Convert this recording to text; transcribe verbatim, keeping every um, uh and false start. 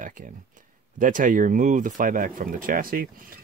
Back in. That's how you remove the flyback from the chassis.